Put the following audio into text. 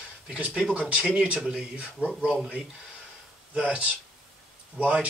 Because people continue to believe, wrongly, that why